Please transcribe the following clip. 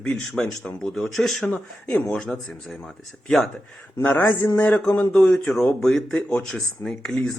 Більш-менш там буде очищено і можна цим займатися. П'яте. Наразі не рекомендують робити очисні клізми.